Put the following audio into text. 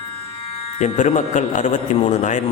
M பெருமக்கள் 63 நாயன்மார்.